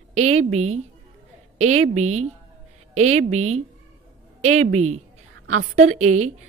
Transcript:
A B A B A B A B. After A,